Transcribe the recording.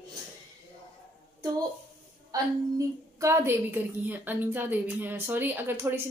तो अनिका देवी करकी हैं, अनिका देवी हैं। सॉरी अगर थोड़ी सी।